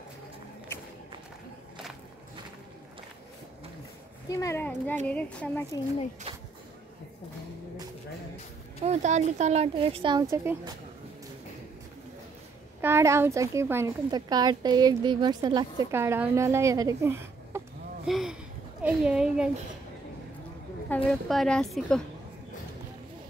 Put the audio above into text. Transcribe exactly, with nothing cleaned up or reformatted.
केमा जाने रिक्सामा कि हिँड्दै? ओ त अलि तल रिक्सा आउँछ कि कार्ड आउँछ कि भनेको त कार्ड त एक दुई वर्ष लाग्छ कार्ड आउनलाई अरे कि। ए है गाइस, हाम्रो परासीको।